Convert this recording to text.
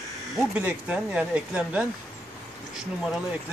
Bu bilekten, yani eklemden 3 numaralı eklem.